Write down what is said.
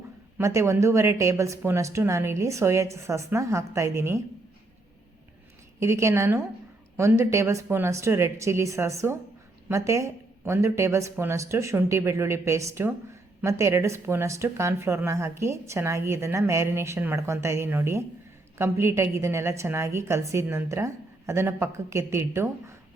ಮತ್ತು 1.5 ಟೇಬಲ್ ಸ್ಪೂನಷ್ಟು ನಾನು ಇಲ್ಲಿ ಸೋಯಾ ಸಾಸ್ನ ಹಾಕ್ತಾಯಿದ್ದೀನಿ. ಇದಕ್ಕೆ ನಾನು 1 ಟೇಬಲ್ ಸ್ಪೂನಷ್ಟು red chilli sauce ಮತ್ತು 1 ಟೇಬಲ್ ಸ್ಪೂನಷ್ಟು ಶುಂಠಿ ಬೆಳ್ಳುಳ್ಳಿ ಪೇಸ್ಟು ಮತ್ತು 2 ಸ್ಪೂನಷ್ಟು ಕಾರ್ನ್ಫ್ಲೋರ್ನ ಹಾಕಿ ಚೆನ್ನಾಗಿ ಇದನ್ನು ಮ್ಯಾರಿನೇಷನ್ ಮಾಡ್ಕೊತಾ ಇದ್ದೀನಿ ನೋಡಿ. ಕಂಪ್ಲೀಟಾಗಿ ಇದನ್ನೆಲ್ಲ ಚೆನ್ನಾಗಿ ಕಲಸಿದ ನಂತರ ಅದನ್ನು ಪಕ್ಕಕ್ಕೆ ಎತ್ತಿಟ್ಟು.